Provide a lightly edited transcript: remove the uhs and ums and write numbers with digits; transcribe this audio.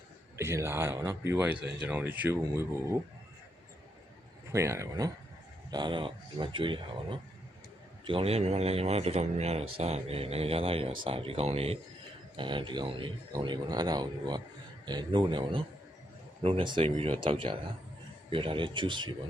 အရင်လာရတာပေါ့နော်။ပြီးသွားပြီဆိုရင်ကျွန်တော်တို့ကျွေးဖို့မွေးဖို့ဖွင့်ရတယ်ပေါ့နော်။ဒါကတော့ဒီမှာကျွေးရတာပေါ့နော်။ဒီကောင်လေးကမြန်မာနိုင်ငံမှာတော့တော်တော်များများတော့စားရတယ်။နိုင်ငံခြားသားတွေရောစားဒီကောင်လေးအဲဒီကောင်လေးကောင်လေးပေါ့နော်။အဲ့ဒါကိုသူကနို့နဲ့ပေါ့နော်။နို့နဲ့စိမ်ပြီးတော့သောက်ကြတာ။ပြီးတော့ဒါလည်း juice တွေပေါ့။